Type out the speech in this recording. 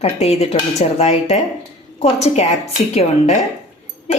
Cut ചെയ്തിട്ടുണ്ട് ചെറുതായിട്ട്. കുറച്ച് ക്യാപ്സിക്കം ഉണ്ട്.